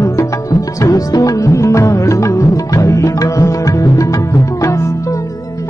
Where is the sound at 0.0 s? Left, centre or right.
Left.